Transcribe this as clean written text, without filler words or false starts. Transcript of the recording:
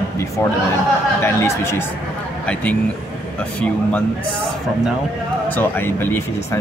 Before the Banlist, which is I think a few months from now. So I believe it is time.